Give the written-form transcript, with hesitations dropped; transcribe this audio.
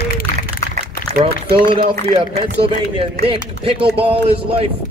From Philadelphia, Pennsylvania, Nick Pickleball is Life.